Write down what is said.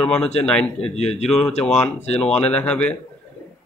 মান হচ্ছে 9, 0 হচ্ছে 1, সেজন্য ওয়ানে দেখাবে।